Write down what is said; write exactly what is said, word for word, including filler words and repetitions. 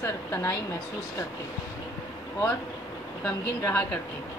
तन्हाई महसूस करते और गमगीन रहा करते।